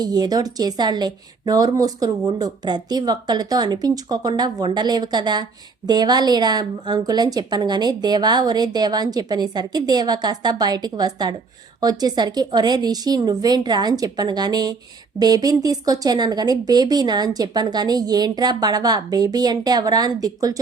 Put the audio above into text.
ఏదోటి చేశాడులే, నోరు మూసుకుని ఉండు, ప్రతి ఒక్కరితో అనిపించుకోకుండా ఉండలేవు కదా. దేవా లేడా అంకుల్ అని చెప్పాను కానీ దేవా ఒరే దేవా అని చెప్పనేసరికి దేవా కాస్త బయటికి వస్తాడు. వచ్చేసరికి ఒరే రిషి నువ్వేంట్రా అని చెప్పాను కానీ బేబీని తీసుకొచ్చాను కానీ బేబీనా అని చెప్పాను కానీ ఏంట్రా బడవా, బేబీ అంటే ఎవరా అని దిక్కులు.